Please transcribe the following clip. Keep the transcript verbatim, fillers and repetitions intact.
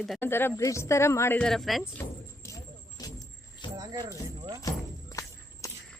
ಒಂಥರ ಬ್ರಿಡ್ಜ್ ತರ ಮಾಡಿದ್ದಾರೆ ಫ್ರೆಂಡ್ಸ್.